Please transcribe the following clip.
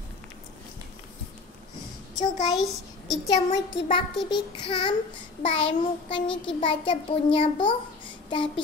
চ' গাইজ, এতিয়া মই কিবা কিবি খাম, বায়ে মোৰ কাৰণে কিবা এটা বনাব। তাৰপিছত।